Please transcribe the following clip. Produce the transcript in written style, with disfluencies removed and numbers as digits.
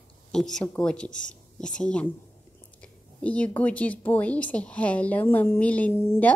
I'm so gorgeous. Yes, I am. You gorgeous boy. You say hello, Mommy Linda.